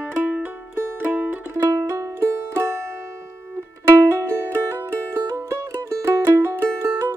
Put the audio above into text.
(no speech)